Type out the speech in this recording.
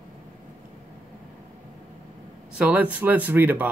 So let's read about.